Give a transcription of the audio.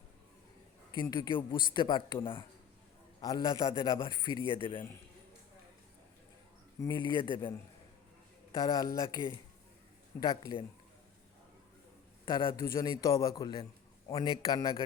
কিন্তু কেউ বুঝতে পারত না আল্লাহ তাদের আবার ফিরিয়ে দেবেন, মিলিয়ে দেবেন। তারা আল্লাহকে ডাকলেন, তারা দুজনেই তওবা করলেন, অনেক কান্নাকাটি।